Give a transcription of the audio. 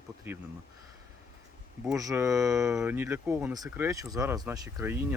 Потрібними. Бо ж ні для кого не секрет, що зараз в нашій країні.